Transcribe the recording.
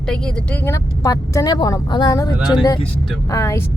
ചെയ്തിട്ട് ഇങ്ങനെ പറ്റനെ പോണം. അതാണ് റിച്ചുവിന്റെ ഇഷ്ടം.